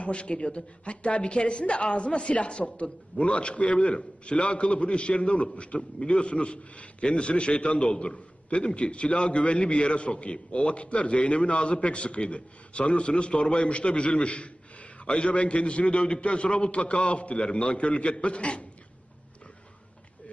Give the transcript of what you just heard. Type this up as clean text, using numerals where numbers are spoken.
Hoş geliyordun. Hatta bir keresinde ağzıma silah soktun. Bunu açıklayabilirim. Silah kılıfını iş yerinde unutmuştum. Biliyorsunuz kendisini şeytan doldurur. Dedim ki silahı güvenli bir yere sokayım. O vakitler Zeynep'in ağzı pek sıkıydı. Sanırsınız torbaymış da büzülmüş. Ayrıca ben kendisini dövdükten sonra mutlaka af dilerim. Nankörlük etmez.